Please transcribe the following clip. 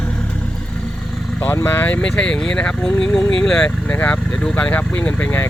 ตอนมาไม่ใช่อย่างนี้นะครับ งุ้งงิ้งงุ้งงิ้งเลยนะครับ เดี๋ยวดูกันครับวิ่งกันเป็นไง